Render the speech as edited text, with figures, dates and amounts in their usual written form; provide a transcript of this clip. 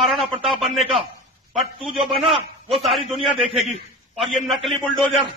महाराणा प्रताप बनने का, पर तू जो बना वो सारी दुनिया देखेगी। और ये नकली बुलडोजर।